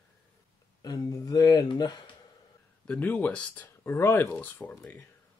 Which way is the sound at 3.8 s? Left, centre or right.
Left.